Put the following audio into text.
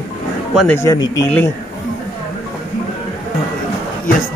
Kuan na siya ni pili. Yes.